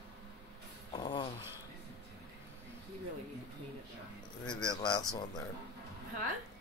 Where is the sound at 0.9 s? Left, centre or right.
Centre.